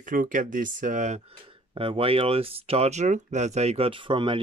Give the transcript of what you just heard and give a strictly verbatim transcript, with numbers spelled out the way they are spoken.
Look at this uh, uh, wireless charger that I got from Ali.